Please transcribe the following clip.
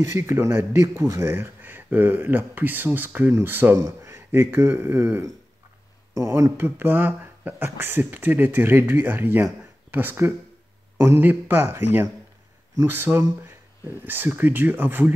Signifie que l'on a découvert la puissance que nous sommes et que on ne peut pas accepter d'être réduit à rien parce que on n'est pas rien. Nous sommes ce que Dieu a voulu.